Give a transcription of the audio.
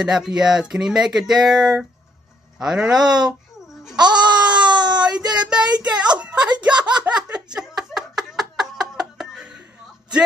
FPS. Can he make it there? I don't know. Oh, he didn't make it! Oh my gosh!